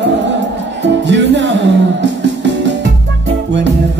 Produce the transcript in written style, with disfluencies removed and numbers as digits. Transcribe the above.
You know, whenever.